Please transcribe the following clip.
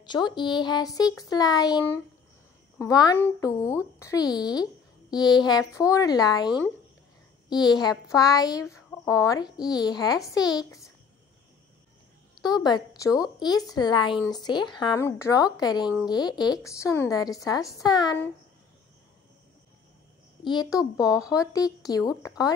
बच्चों ये है 6 लाइन, 1 2 3, ये है 4 लाइन, ये है 5 और ये है 6। तो बच्चों इस लाइन से हम ड्रॉ करेंगे एक सुंदर सा सन। ये तो बहुत ही क्यूट और